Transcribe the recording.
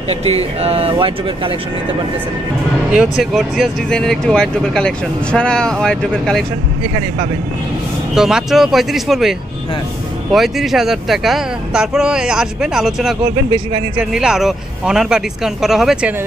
একটি ওয়ার্ডরোবের কালেকশন নিতে পারতেছেন। এই হচ্ছে গর্জিয়াস ডিজাইনের একটি ওয়ার্ডরোবের কালেকশন, সারা ওয়ার্ডরোবের কালেকশন এখানেই পাবেন। তো মাত্র 35 পড়বে। হ্যাঁ, 35,000 টাকা। তারপরেও আসবেন, আলোচনা করবেন, বেশি ফার্নিচার নিলে আরও অনার বা ডিসকাউন্ট করা হবে। চ্যানেল।